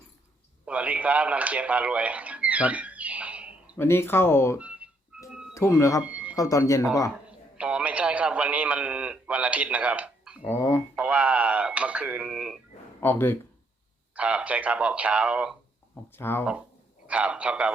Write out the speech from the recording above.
สวัสดีครับนำเชียร์พารวย ครับ วันนี้เข้าทุ่มเลยครับ เข้าตอนเย็นหรือเปล่า อ๋อไม่ใช่ครับ วันนี้มันวันอาทิตย์นะครับ อ๋อ เพราะว่าเมื่อคืน ออกดึก ครับใช่ครับออกเช้า ออกเช้า ครับเท่ากับ